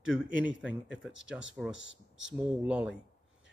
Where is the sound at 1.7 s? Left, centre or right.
Left.